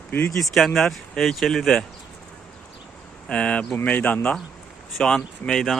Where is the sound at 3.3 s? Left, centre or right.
Centre.